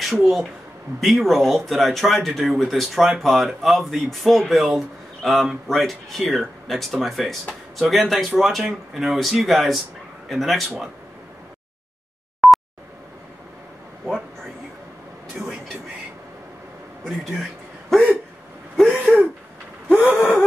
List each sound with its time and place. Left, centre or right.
0.0 s speech: centre
12.4 s dial tone: centre
17.4 s a sound: centre
18.8 s throat clearing: centre
20.1 s gasp: left